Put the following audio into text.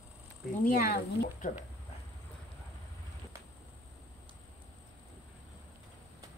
五年。这边。